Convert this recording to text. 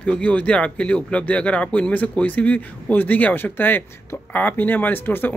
उपयोगी औषधि आपके लिए उपलब्ध है। अगर आपको इनमें से कोई सी भी औषधि की आवश्यकता है तो आप इन्हें हमारे स्टोर से।